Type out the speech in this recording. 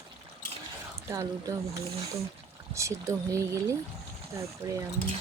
তো আলুটা ভালো মতো সিদ্ধ হয়ে গেলে তারপরে আমি।